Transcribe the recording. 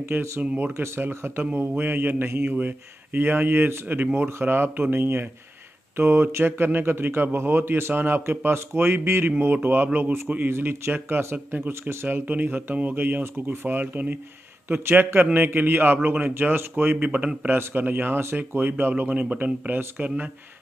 कि इस रिमोट के सेल ख़त्म हुए हैं या नहीं हुए, या ये रिमोट ख़राब तो नहीं है। तो चेक करने का तरीका बहुत ही आसान है। आपके पास कोई भी रिमोट हो, आप लोग उसको ईज़िली चेक कर सकते हैं कि उसके सेल तो नहीं ख़त्म हो गए या उसको कोई फॉल्ट तो नहीं। तो चेक करने के लिए आप लोगों ने जस्ट कोई भी बटन प्रेस करना है, यहाँ से कोई भी आप लोगों ने बटन प्रेस करना है।